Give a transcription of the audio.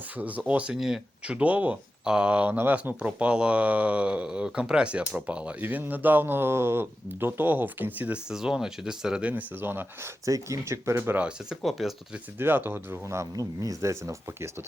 З осені чудово, а на весну пропала компресія пропала. І він недавно до того, в кінці десь сезону чи десь середини сезону, цей кімчик перебирався. Це копія 139-го двигуна, ну, мені здається, навпаки,